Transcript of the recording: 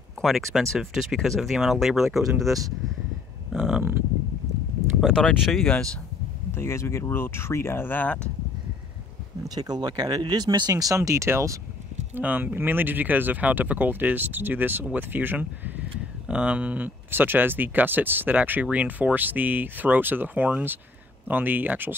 quite expensive just because of the amount of labor that goes into this. But I thought I'd show you guys. I thought you guys would get a real treat out of that. And take a look at it. It is missing some details, mainly just because of how difficult it is to do this with Fusion, such as the gussets that actually reinforce the throats of the horns on the actual